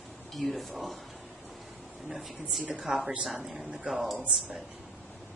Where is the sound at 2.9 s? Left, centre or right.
Centre.